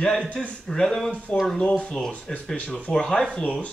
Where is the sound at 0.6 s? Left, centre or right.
Centre.